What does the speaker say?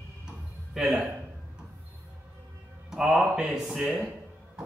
Belə. A, B, C.